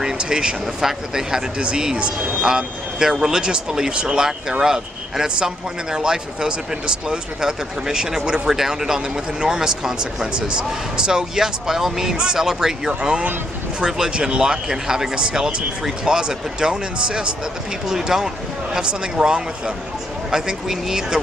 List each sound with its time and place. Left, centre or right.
0.0 s speech: right